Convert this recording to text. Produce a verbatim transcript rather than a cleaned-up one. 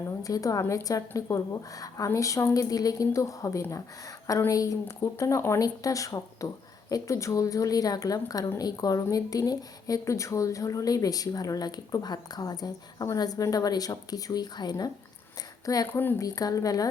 যেহেতু আমের চাটনি করব, আমের সঙ্গে দিলে কিন্তু হবে না, কারণ এই গুড়টা না অনেকটা শক্ত। একটু ঝোল ঝোলই রাখলাম, কারণ এই গরমের দিনে একটু ঝোল ঝোল হলেই বেশি ভালো লাগে, একটু ভাত খাওয়া যায়। আমার হাজব্যান্ড আবার এসব কিছুই খায় না। তো এখন বিকালবেলা।